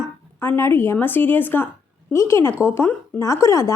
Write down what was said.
అన్నాడు యమ సీరియస్గా. నీకేనా కోపం, నాకు రాదా?